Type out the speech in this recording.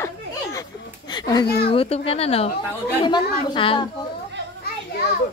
Nagugutom ka na, no? Hindi man, busog pa ako.